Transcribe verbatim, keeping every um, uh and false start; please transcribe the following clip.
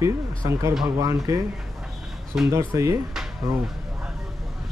फिर शंकर भगवान के सुंदर से ये रूप।